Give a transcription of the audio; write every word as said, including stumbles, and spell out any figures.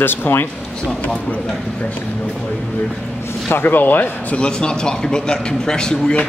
This point. Let's not talk about that compressor wheel plate either. Talk about what? So let's not talk about that compressor wheel.